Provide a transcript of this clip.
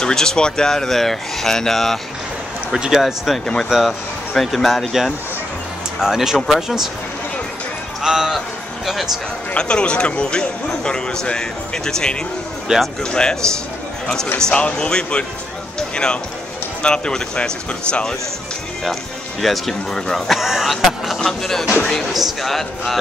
So we just walked out of there, and what'd you guys think? I'm with Fink and Matt again. Initial impressions? Go ahead, Scott. I thought it was a good movie. I thought it was entertaining. Yeah. Some good laughs. I thought it was a solid movie, but, you know, not up there with the classics, but it's solid. Yeah. You guys keep moving wrong. I'm going to agree with Scott.